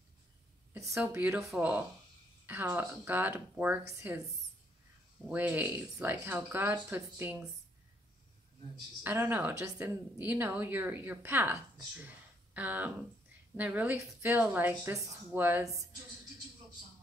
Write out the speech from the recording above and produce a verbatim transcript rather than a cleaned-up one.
It's so beautiful how God works his ways, like how God puts things, I don't know, just in, you know, your, your path. Um, and I really feel like this was